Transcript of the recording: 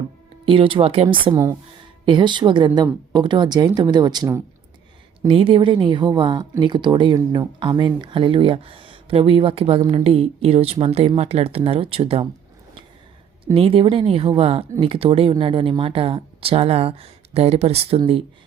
ఈరోజు వాక్యాంశము యెహోషువ గ్రంథం 1వ అధ్యాయం 9వ వచనం. నీ దేవుడైన యెహోవా నీకు తోడైయుండును. ఆమేన్, హల్లెలూయా. ప్రభు ఈ వాక్య భాగం నుండి ఈరోజు మనతో ఏం మాట్లాడుతున్నారో చూద్దాం. నీ దేవుడైన యెహోవా నీకు తోడై ఉన్నాడు అనే మాట చాలా ధైర్యపరుస్తుంది.